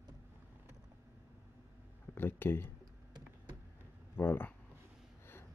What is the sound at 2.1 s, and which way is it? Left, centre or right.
Speech, left.